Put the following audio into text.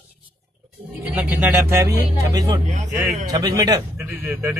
कितना डेप्थ है अभी ये? 26 foot, 26 metre.